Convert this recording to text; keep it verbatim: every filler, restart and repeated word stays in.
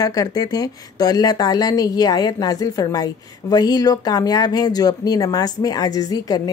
करते थे तो अल्लाह ताला ने ये आयत नाजिल फरमाई, वही लोग कामयाब हैं जो अपनी नमाज में आजिज़ी करने।